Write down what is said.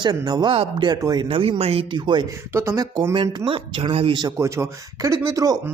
નવા અપડેટ હોય, નવી માહિતી હોય તો તમે કોમેન્ટમાં જણાવી શકો છો. ખેડૂત મિત્રો.